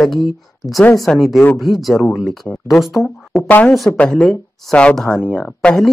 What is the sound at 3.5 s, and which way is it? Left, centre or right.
Speech, left.